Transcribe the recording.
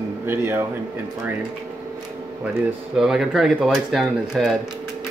Video in frame. While I do this, so like I'm trying to get the lights down in his head.